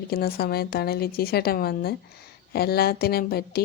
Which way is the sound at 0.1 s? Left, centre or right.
Left.